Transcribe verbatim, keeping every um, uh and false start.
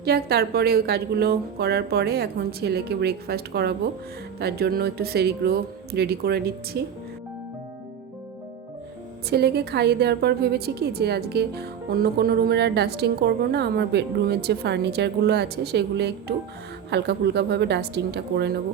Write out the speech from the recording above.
যাক, তারপরে ওই কাজগুলো করার পরে এখন ছেলেকে ব্রেকফাস্ট করাবো, তার জন্য একটু সেরিগ্রো রেডি করে নিচ্ছি। ছেলেকে খাইয়ে দেওয়ার পর ভেবেছি কি যে আজকে অন্য কোনো রুমের আর ডাস্টিং করব না, আমার বেডরুমের যে ফার্নিচারগুলো আছে সেগুলো একটু হালকা ফুলকাভাবে ডাস্টিংটা করে নেব।